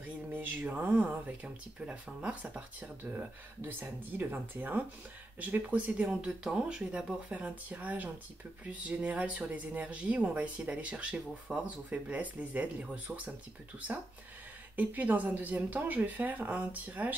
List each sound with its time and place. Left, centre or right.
0.0 s speech: right
14.8 s speech: right